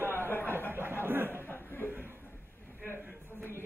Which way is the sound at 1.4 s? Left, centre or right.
Left.